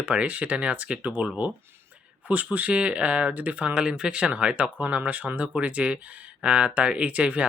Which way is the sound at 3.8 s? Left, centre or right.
Right.